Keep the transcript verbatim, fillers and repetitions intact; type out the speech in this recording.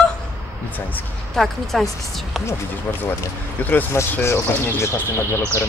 Micański. Tak, Micański strzelił. No widzisz, bardzo ładnie. Jutro jest mecz o godzinie dziewiętnastej nad Bialokarem.